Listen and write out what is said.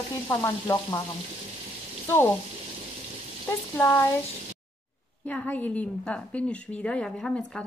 Auf jeden Fall mal einen Vlog machen. So, bis gleich. Ja, hi ihr Lieben, da bin ich wieder. Ja, wir haben jetzt gerade